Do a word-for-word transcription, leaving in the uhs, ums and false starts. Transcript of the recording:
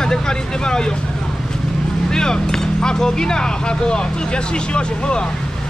这教你这摆来用。对哦，下课囡仔下课哦，做一下四手啊上好啊。